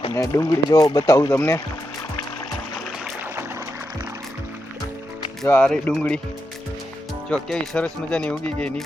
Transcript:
અને ડુંગળી જો બતાવું તમને, જો આ રહી ડુંગળી, જો કેવી સરસ મજાની ઉગી ગઈ.